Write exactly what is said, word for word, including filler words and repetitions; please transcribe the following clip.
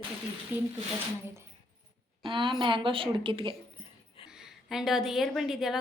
Theme ತುಂಬ ಚೆನ್ನಾಗೈತೆ. ಹಾಂ, ಮ್ಯಾಂಗೋ ಹುಡುಕಿದ್ಗೆ. ಆ್ಯಂಡ್ ಅದು ಏರ್ ಬ್ಯಾಂಡ್ ಇದೆಯಲ್ಲ.